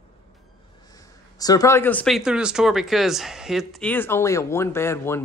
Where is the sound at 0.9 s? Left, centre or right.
Centre.